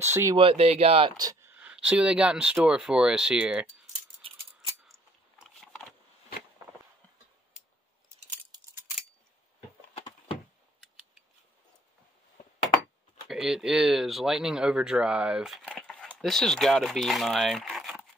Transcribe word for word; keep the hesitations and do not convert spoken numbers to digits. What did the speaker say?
See what they got. See what they got in store for us here. It is Lightning Overdrive. This has gotta be my...